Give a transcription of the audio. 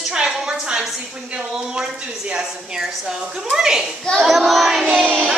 Try it one more time, see if we can get a little more enthusiasm here. So, good morning. Good morning.